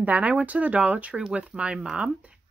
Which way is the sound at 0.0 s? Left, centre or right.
Right.